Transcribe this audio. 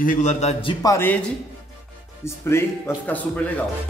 Irregularidade de parede, spray vai ficar super legal.